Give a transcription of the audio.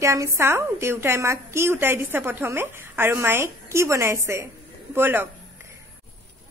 এতিয়া আমি চাওঁ দেউতাই মাক কি গোটাই দিছে প্ৰথমে আৰু মায়ে কি বনাইছে। ব'লক।